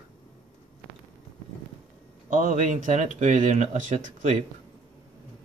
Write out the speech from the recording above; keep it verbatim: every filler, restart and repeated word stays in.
Ağ ve internet öğelerini aça tıklayıp.